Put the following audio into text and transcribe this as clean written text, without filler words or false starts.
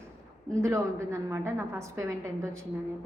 ఇందులో ఉంటుందన్నమాట నా ఫస్ట్ పేమెంట్ ఎంత వచ్చిందని చెప్పి.